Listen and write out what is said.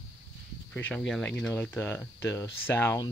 Pretty sure I'm getting like, you know, like the sound.